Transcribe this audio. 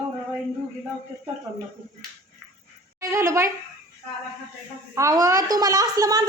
नवरा दोघी लावते ताटाला. काय झालं बाई? अव तुम्हाला असलं.